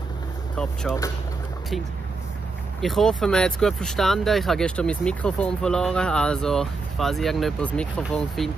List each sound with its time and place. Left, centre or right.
2.8 s speech: centre